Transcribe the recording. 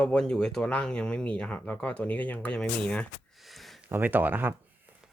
ตัวบนอยู่ไอตัวล่างยังไม่มีนะครับ แล้วก็ตัวนี้ก็ยังไม่มีนะ เราไปต่อนะครับ